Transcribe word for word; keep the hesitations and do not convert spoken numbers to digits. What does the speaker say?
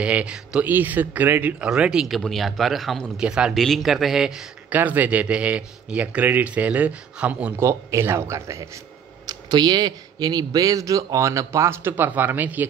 हैं। तो इस क्रेडिट रेटिंग के बुनियाद पर हम उनके साथ डीलिंग करते हैं, कर्ज़े देते हैं या क्रेडिट सेल हम उनको अलाउ करते हैं। तो ये यानी based on past performance ये।